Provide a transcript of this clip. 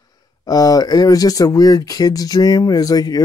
And it was just a weird kid's dream. It was like,